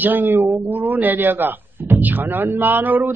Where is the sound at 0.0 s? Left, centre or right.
Right.